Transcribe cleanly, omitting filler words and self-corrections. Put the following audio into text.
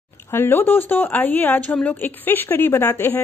Hello दोस्तों, आइए आज हम लोग एक फ़िश करी बनाते हैं।